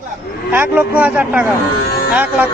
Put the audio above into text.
1,00,000 টাকা, 1 লাখ।